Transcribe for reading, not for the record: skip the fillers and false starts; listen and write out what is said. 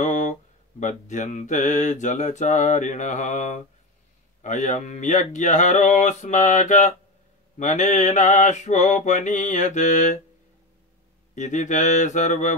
बध्यन्ते जलचारिणः। अयं यज्ञहरोऽस्माकमनेनाश्वोपनीयते इति ते सर्व।